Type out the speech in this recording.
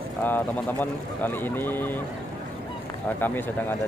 Teman-teman, kali ini kami sedang ada